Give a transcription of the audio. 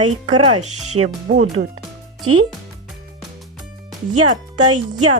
Найкраще будуть ті, я та я.